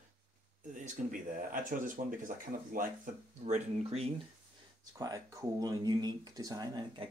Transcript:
It's going to be there. I chose this one because I kind of like the red and green. It's quite a cool and unique design. I